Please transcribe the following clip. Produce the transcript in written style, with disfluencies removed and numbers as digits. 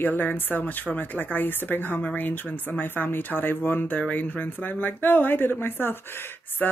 You'll learn so much from it. Like, I used to bring home arrangements and my family thought I run the arrangements, and I'm like, no, I did it myself. So.